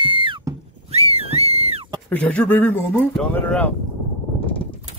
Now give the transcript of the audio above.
Is that your baby mama? Don't let her out.